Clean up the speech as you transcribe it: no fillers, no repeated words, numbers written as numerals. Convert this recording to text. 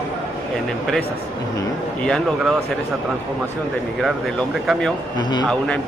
En empresas. Y han logrado hacer esa transformación de migrar del hombre camión a una